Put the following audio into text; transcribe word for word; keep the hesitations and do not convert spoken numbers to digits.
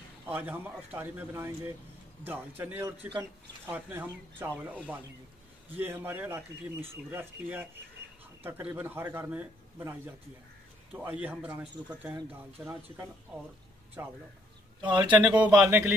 आज हम अफ्तारी में बनाएंगे दाल चने और चिकन, साथ में हम चावल उबालेंगे। ये हमारे इलाके की मशहूर रेसिपी है, तकरीबन हर घर में बनाई जाती है। तो आइए हम बनाना शुरू करते हैं दाल चना, चिकन और चावल। दाल चने को उबालने के लिए।